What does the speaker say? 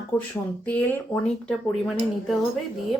আকর্ষণ, তেল অনেকটা পরিমাণে নিতে হবে, দিয়ে।